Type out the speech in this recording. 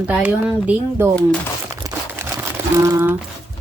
Tayong dingdong.